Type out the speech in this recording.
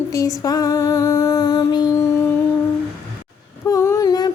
స్వామి. పూల.